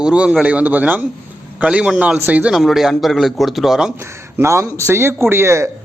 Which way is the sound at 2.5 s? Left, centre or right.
Centre.